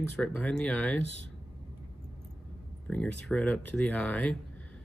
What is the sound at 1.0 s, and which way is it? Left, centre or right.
Speech, right.